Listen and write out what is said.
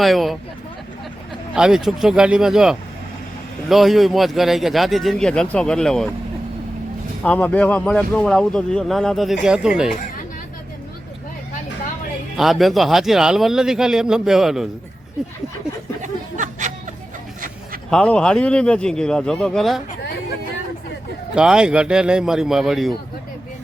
આવ્યો. આવી છુક છુક ગાડીમાં જો ડોહિયું મોજ કરે કે જાતી જિંદગી જલસો કરી લેવો. આમાં બેહવા મળે કે ન મળે, આવું તો નાના હતા કે હતું નહીં. આ બેન તો હાચી હાલવાનું નથી, ખાલી એમને બેહવાનું છે. હાળું હાડિયું નહીં મેચિંગ કર્યું. આ જોતો ખરા, કાંઈ ઘટે નહીં મારી માવડિયું.